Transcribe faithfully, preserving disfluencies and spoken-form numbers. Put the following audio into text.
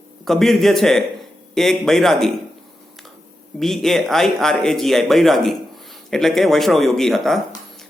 કબીર જે છે એ એક બૈરાગી, B A I R A G I, બૈરાગી એટલે કે વૈષ્ણવ યોગી હતા.